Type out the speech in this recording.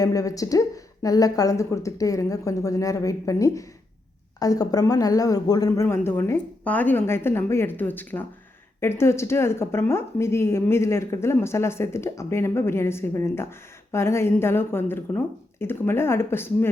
ஃப்ளேமில் வச்சுட்டு நல்லா கலந்து கொடுத்துக்கிட்டே இருங்க. கொஞ்சம் கொஞ்சம் நேரம் வெயிட் பண்ணி அதுக்கப்புறமா நல்லா ஒரு கோல்டன் ப்ரௌன் வந்த உடனே பாதி வெங்காயத்தை நம்ம எடுத்து வச்சுக்கலாம். எடுத்து வச்சுட்டு அதுக்கப்புறமா மீதியில் இருக்கிறதுல மசாலா சேர்த்துட்டு அப்படியே நம்ம பிரியாணி செய்ய வேண்டியது தான். பாருங்கள், இந்த அளவுக்கு வந்திருக்கணும். இதுக்கு மேலே அடுப்பை சிம்.